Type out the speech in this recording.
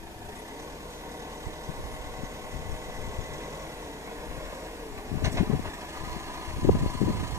(no speech)